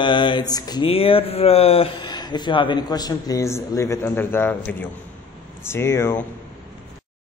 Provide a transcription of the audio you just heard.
It's clear. If you have any question, please leave it under the video. See you.